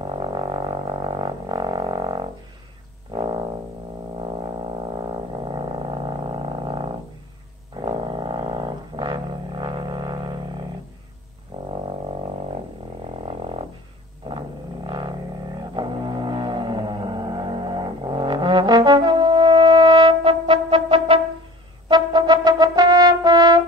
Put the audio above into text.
(no speech)